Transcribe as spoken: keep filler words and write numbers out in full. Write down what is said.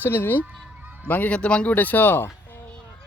শুনি তুমি বাঙ্গি খেতে বাঙ্গি উঠেছ?